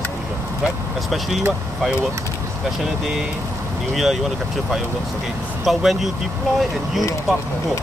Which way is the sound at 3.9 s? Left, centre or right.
Centre.